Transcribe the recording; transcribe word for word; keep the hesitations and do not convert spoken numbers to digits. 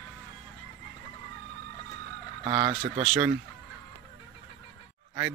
ah, sitwasyon.